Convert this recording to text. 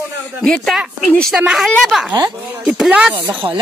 Bu yerda nechta mahalla bor? Iflos.